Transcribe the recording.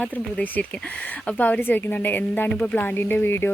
മാത്രം പ്രതീക്ഷിച്ചിരിക്കുക. അപ്പോൾ അവർ ചോദിക്കുന്നുണ്ട് എന്താണ് ഇപ്പോൾ പ്ലാന്റിന്റെ വീഡിയോ.